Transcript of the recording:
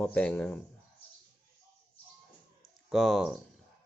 ม้อแปลงนะครับ ก็